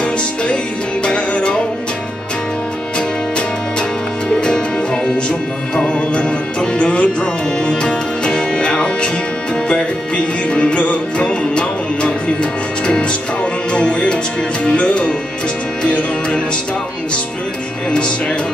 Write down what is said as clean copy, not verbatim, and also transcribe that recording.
Staying at all. Walls of my heart and a thunder drum. I'll keep the backbeat of love coming on. I'm here, screams caught in the wind, scares love twist together and I'm starting to spin, and the sound.